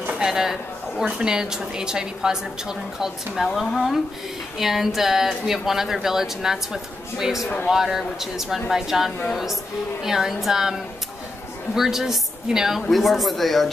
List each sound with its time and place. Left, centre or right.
0.2 s a woman's voice: centre